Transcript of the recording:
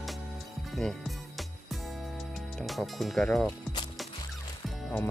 นี่ ต้องขอบคุณกระรอก เอามา